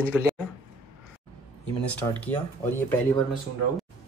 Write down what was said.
कर लिया, ये मैंने स्टार्ट किया और ये पहली बार मैं सुन रहा हूँ।